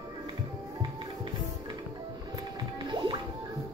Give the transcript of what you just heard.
(no speech)